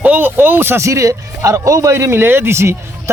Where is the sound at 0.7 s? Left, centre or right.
Right.